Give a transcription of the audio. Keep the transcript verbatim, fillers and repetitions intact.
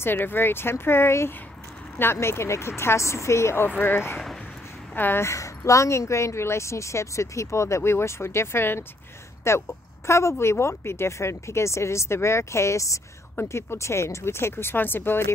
That are very temporary, not making a catastrophe over uh, long ingrained relationships with people that we wish were different, that probably won't be different, because it is the rare case when people change. We take responsibility.